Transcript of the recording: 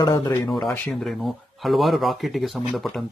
ಅಂದ್ರೆ ಏನು, ರಾಶಿ ಅಂದ್ರೆ ಏನು, ಹಲವಾರು ರಾಕೆಟ್ಗೆ ಸಂಬಂಧಪಟ್ಟಂತ.